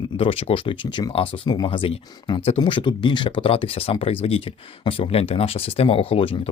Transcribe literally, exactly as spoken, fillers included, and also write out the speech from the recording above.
Дорожче коштують, чим- чим Asus, ну, в магазині. Це тому, що тут більше потратився сам производитель. Ось, о, гляньте, наша система охолодження.